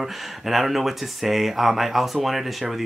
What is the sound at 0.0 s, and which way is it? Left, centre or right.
Speech, centre.